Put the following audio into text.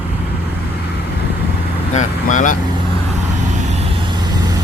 นะมาละ